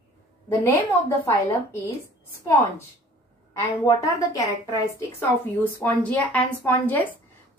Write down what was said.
The name of the phylum is sponge. And what are the characteristics of Euspongia and sponges?